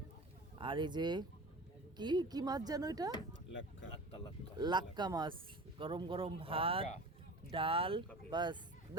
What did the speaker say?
আর এই যে কি কি মাছ জানো এটা? লাক্কা মাছ, গরম গরম ভাত, ডাল, বাস।